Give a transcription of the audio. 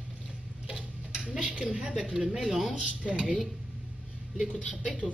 نحكم هذاك le mélange تاعي اللي كنت حطيته.